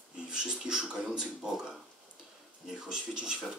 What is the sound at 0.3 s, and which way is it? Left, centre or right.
Speech, centre.